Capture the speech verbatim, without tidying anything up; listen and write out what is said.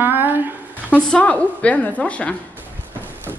Her. Han sa opp en etasje.